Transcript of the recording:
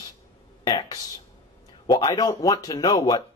X. Well, I don't want to know what